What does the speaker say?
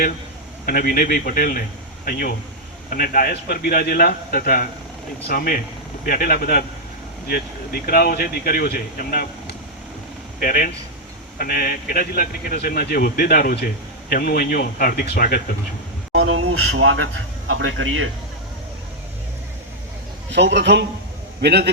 અને વિનયભાઈ પટેલને અહીંયા અને ડાયસ પર બિરાજેલા તથા સામે બેઠેલા બધા જે દીકરાઓ છે, દીકરીઓ છે, એમના પેરેન્ટ્સ અને ખેડા જિલ્લા ક્રિકેટ એસોસિએશનના જે હોદ્દેદારો છે, એમનું અહીંયા હાર્દિક સ્વાગત કરું છું. મહેમાનોનું સ્વાગત આપણે કરીએ. સૌપ્રથમ વિનંતી.